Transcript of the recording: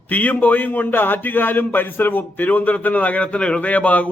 തീയും പോയും കൊണ്ട് ആറ്റുകാലും പരിസരവും തിരുവനന്തപുരത്തിന്റെ നഗരത്തിന്റെ ഹൃദയഭാഗവും.